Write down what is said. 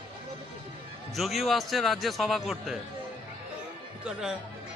যোগীও আসছে রাজ্যে সভা করতে।